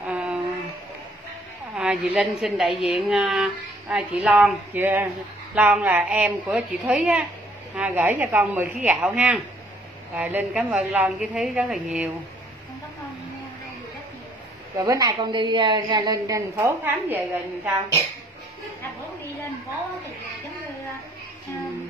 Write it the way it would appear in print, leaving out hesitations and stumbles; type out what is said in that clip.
Dì Linh xin đại diện chị Loan, chị Loan là em của chị Thúy á, gửi cho con 10 kg gạo ha. Rồi Linh cảm ơn Loan với Thúy rất là nhiều. Con cảm ơn hai dì rất nhiều. Rồi bữa nay con đi ra lên thành phố khám về rồi sao? Bữa đi lên thành phố thì giống như.